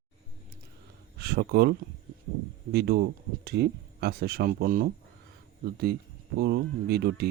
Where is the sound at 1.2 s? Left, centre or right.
Right.